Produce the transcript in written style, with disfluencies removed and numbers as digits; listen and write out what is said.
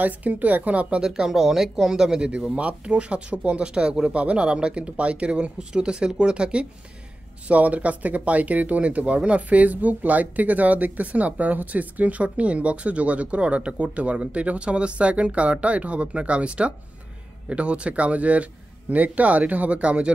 Price কিন্তু এখন আপনাদেরকে আমরা অনেক কম দামে দিয়ে দিব, মাত্র 750 টাকা করে পাবেন। আর আমরা কিন্তু পাইকারি এবং খুচরোতে সেল করে থাকি, সো আমাদের কাছ থেকে পাইকারিতেও নিতে পারবেন। আর ফেসবুক লাইভ থেকে যারা দেখতেছেন আপনারা হচ্ছে স্ক্রিনশট নিয়ে ইনবক্সে যোগাযোগ করে অর্ডারটা করতে পারবেন। তো এটা হচ্ছে আমাদের সেকেন্ড কালারটা, এটা হবে আপনার কামিজটা, এটা হচ্ছে কামিজের নেকটা, আর এটা হবে কামিজের।